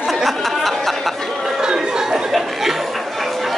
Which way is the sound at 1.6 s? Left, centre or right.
Right.